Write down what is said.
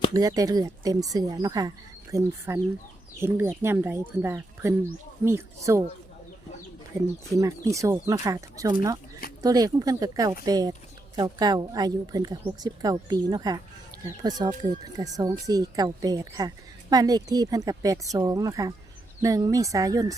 เหลือแต่เลือดเต็มเสือเนาะค่ะ เพิ่นฝันเห็นเลือดย่ำใดเพิ่นว่าเพิ่นมีโศก เพิ่นสิมักมีโศกเนาะค่ะท่านผู้ชมเนาะตัวเลขของเพิ่นก็98 99อายุเพิ่นก็69 ปีเนาะค่ะและพศเกิดเพิ่นก็2498ค่ะบ้านเลขที่เพิ่นก็82เนาะค่ะ1 เมษายน